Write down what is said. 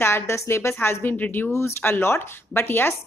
That the syllabus has been reduced a lot, but yes,